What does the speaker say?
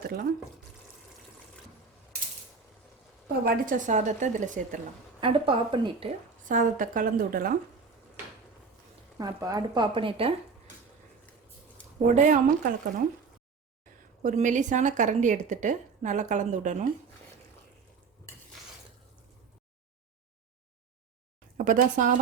சேர்த்துடலாம். இப்போ வடித்த சாதத்தை இதில் சேர்த்துடலாம். அடுப்பை ஆஃப் பண்ணிவிட்டு சாதத்தை கலந்து விடலாம். நான் இப்போ அடுப்பை ஆஃப் பண்ணிட்டேன். உடையாமல் கலக்கணும். ஒரு மெலிசான கரண்டி எடுத்துகிட்டு நல்லா கலந்து விடணும். அப்போ தான் சாதம்.